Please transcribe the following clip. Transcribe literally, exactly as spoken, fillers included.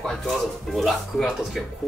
こうやってわざとこうラックがあった時はこ